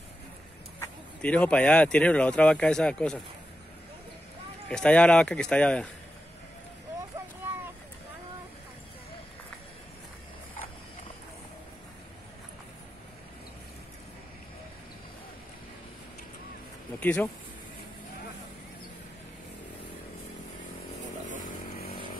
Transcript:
Tírelo para allá, tírelo la otra vaca esa cosa. Está allá la vaca que está allá, vea. ¿No quiso?